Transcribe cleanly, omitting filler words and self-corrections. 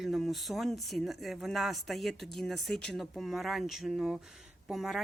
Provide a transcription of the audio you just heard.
Сонці вона стає тоді насичено помаранчевого.